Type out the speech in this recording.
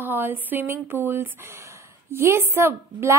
Hall, swimming pools, ये सब।